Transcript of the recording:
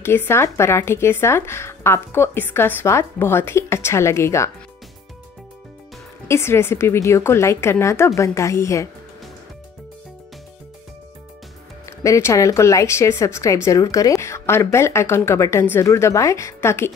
के साथ, पराठे के साथ आपको इसका स्वाद बहुत ही अच्छा लगेगा। इस रेसिपी वीडियो को लाइक करना तो बनता ही है। मेरे चैनल को like, share, subscribe ज़रूर करें और बेल आइकॉन का बटन ज़रूर दबाएं ताकि